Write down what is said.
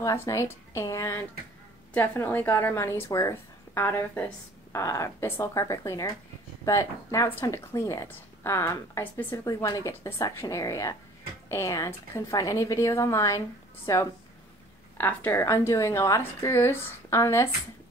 Last night and definitely got our money's worth out of this Bissell carpet cleaner, but now it's time to clean it. I specifically want to get to the suction area and I couldn't find any videos online, so after undoing a lot of screws on this,